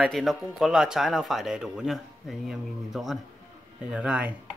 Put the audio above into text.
Này thì nó cũng có loa trái loa phải đầy đủ nhá. Đây, anh em nhìn rõ này. Đây là rai.